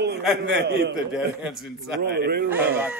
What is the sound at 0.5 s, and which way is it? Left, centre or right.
Speech, right.